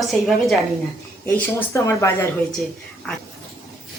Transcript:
সেইভাবে জানি না। এই সমস্ত আমার বাজার হয়েছে। আর।